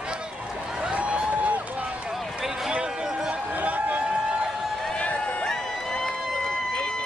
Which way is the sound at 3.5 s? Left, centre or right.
Right.